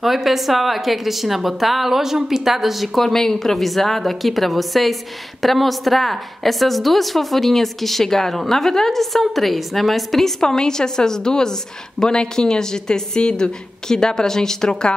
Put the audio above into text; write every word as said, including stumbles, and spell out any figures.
Oi pessoal, aqui é a Cristina Bottallo. Hoje um Pitadas de Cor meio improvisado aqui para vocês, para mostrar essas duas fofurinhas que chegaram. Na verdade são três, né? Mas principalmente essas duas bonequinhas de tecido que dá pra gente trocar.